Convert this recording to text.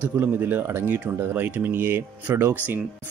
ധാതുക്കളും ഇതിൽ അടങ്ങിയിട്ടുണ്ട്. Vitamin A, ferredoxin,